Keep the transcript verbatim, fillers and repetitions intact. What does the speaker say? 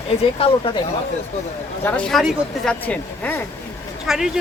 এই যে কালোটা দেখেন আপু, যারা শাড়ি করতে যাচ্ছেন, হ্যাঁ। শাড়ির।